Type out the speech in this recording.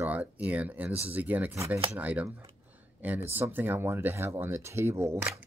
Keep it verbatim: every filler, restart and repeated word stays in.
Got in, and this is again a convention item, and it's something I wanted to have on the table.